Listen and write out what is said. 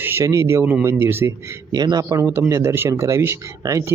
શનિદેવનું મંદિર છે, એના પણ હું તમને દર્શન કરાવીશ. અહીંથી.